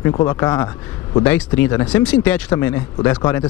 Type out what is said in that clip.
Pra colocar o 1030, né? Semissintético também, né? O 1040.